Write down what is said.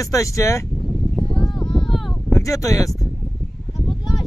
Jesteście? A gdzie to jest?